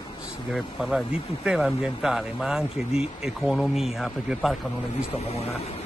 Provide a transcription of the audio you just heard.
Si deve parlare di tutela ambientale ma anche di economia, perché il parco non è visto come una